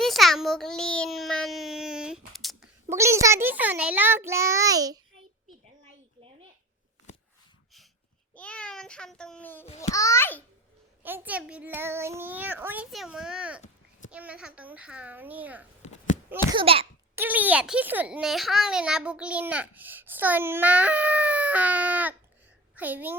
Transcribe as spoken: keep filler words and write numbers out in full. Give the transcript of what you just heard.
ที่สามบุกลินมัน บุกลินซนที่สุดในโลกเลย ใครปิดอะไรอีกแล้วเนี่ย เนี่ยมันทำตรงนี้ โอ๊ย ยังเจ็บอยู่เลยเนี่ย โอ๊ยเจ็บมากเนี่ยมันทำตรงเท้าเนี่ย นี่คือแบบเกลียดที่สุดในห้องเลยนะบุกลินอะซนมาก เคยวิ่ง